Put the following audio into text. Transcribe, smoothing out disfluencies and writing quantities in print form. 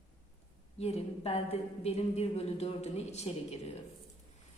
Yerin belin 1/4'üne içeri giriyorum.